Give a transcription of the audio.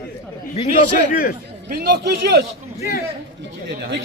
1900. 1900.